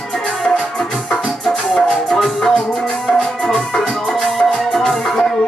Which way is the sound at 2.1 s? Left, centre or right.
Centre.